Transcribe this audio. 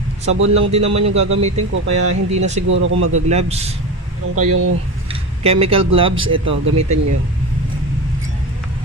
Sabon lang din naman yung gagamitin ko, kaya hindi na siguro ako mag-gloves. Meron kayong chemical gloves, ito, gamitin nyo.